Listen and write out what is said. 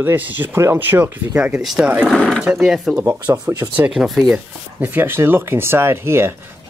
This is just put it on choke if you can't get it started. Take the air filter box off, which I've taken off here. And if you actually look inside here,